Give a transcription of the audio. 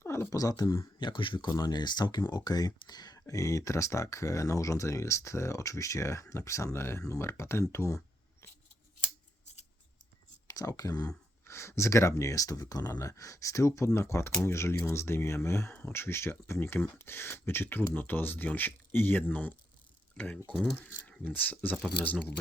Ale poza tym jakość wykonania jest całkiem ok. I teraz tak, na urządzeniu jest oczywiście napisany numer patentu. Całkiem zgrabnie jest to wykonane. Z tyłu pod nakładką, jeżeli ją zdejmiemy, oczywiście pewnikiem będzie trudno to zdjąć jedną ręką, więc zapewne znowu